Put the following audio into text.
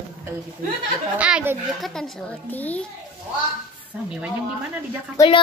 Gitu. Agak dekatan seperti. Sami we di mana di Jakarta? Belum.